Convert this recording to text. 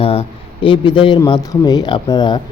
এই বিদায়ের মাধ্যমেই আপনারা।